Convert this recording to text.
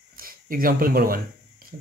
Example number 1.